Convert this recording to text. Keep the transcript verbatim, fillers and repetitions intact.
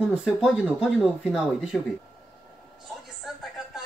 No seu, põe de novo, põe de novo o final aí, deixa eu ver. Sou de Santa Catarina.